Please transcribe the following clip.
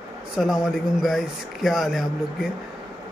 अस्सलाम वालेकुम गाइस, क्या हाल है आप लोग के।